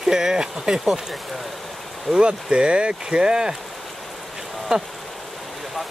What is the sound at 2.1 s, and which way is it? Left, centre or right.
Speech, right.